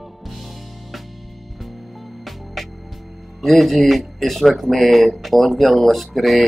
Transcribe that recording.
ये जी इस वक्त मैं पहुंच गया हूँ अस्करे।